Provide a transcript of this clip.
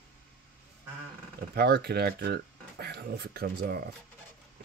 The power connector, I don't know if it comes off.